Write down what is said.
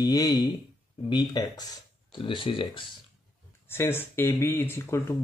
BAE BX. So this is X. Since AB is equal to